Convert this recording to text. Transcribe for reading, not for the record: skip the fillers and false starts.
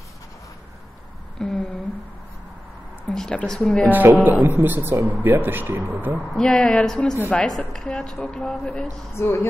Und ich glaube, das Huhn wäre. Und ich glaube, da unten müsste jetzt noch Werte stehen, oder? Ja, das Huhn ist eine weiße Kreatur, glaube ich. So, hier.